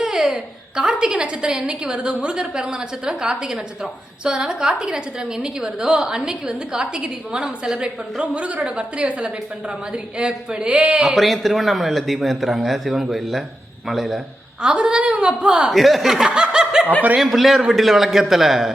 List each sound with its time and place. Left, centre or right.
0.0 s a woman's voice: centre
7.8 s a woman's voice: right
11.0 s speech: centre
14.6 s a woman's voice: centre
15.7 s speech: centre
17.2 s speech: centre